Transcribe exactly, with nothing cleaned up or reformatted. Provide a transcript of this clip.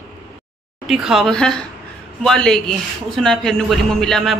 रोटी खाव है वह लेगी उसने, फिर नहीं बोली मम्मी ला मैं।